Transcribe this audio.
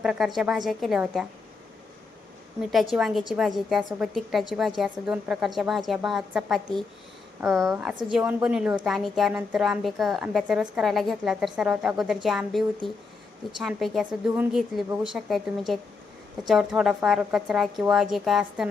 प्रकारच्या भाज्या केल्या होत्या. मिठाची वांग्याची भाजी, त्यासोबत तिखटाची भाजी, असं दोन प्रकारच्या भाज्या, भात, चपाती असं जेवण बनवलं होतं. आणि त्यानंतर आंब्याचा रस करायला घेतला. तर सर्वात अगोदर जी आंबे होती ती छानपैकी असं धुवून घेतली. बघू शकताय तुम्ही, जे त्याच्यावर थोडाफार कचरा किंवा जे काय असतं.